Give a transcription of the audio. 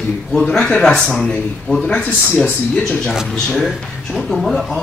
قدرت رسانه‌ای، قدرت سیاسی یه جا جمع بشه، شما دنبال.